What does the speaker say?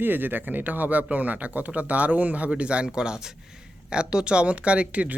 এই যে দেখেন, এটা হবে আপনার ওড়নাটা কতটা দারুণভাবে ডিজাইন করা আছে। এত চমৎকার একটি।